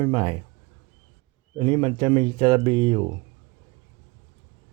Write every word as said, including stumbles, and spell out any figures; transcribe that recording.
ใหม่ๆตัวนี้มันจะมีจระบีอยู่